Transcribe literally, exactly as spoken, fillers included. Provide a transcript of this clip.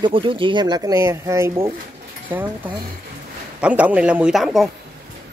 Cho cô chú chị xem là cái này hai bốn sáu tám, tổng cộng này là mười tám con.